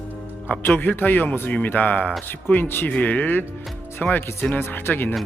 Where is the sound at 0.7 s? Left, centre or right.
Left.